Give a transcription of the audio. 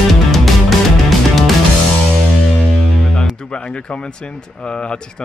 Wie wir dann in Dubai angekommen sind, hat sich dann